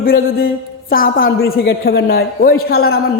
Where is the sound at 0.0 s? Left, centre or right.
Left.